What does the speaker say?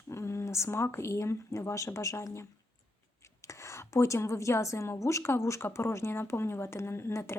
смак і ваше бажання. Потім вив'язуємо вушка, вушка порожні наповнювати не треба.